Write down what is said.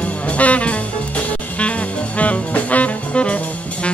(no speech)